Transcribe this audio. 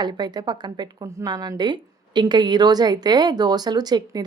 కలిపి అయితే పక్కన పెట్టుకుంటున్నానండి. ఇంకా ఈరోజు అయితే దోశలు చట్నీ.